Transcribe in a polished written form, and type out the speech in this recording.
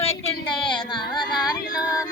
పెట్టిండే నవదారిలో.